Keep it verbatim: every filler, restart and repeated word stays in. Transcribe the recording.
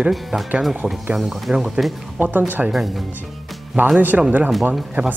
를 낮게 하는 거, 높게 하는 것, 이런 것들이 어떤 차이가 있는지 많은 실험들을 한번 해봤습니다.